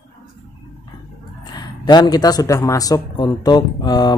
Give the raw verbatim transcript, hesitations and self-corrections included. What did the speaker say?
Dan kita sudah masuk untuk e,